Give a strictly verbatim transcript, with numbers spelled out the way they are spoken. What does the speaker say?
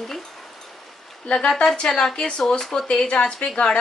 लगातार चला के सॉस को तेज आंच पे गाढ़ा।